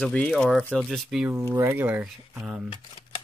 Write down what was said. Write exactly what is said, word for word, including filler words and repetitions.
Will be, or if they'll just be regular. Um,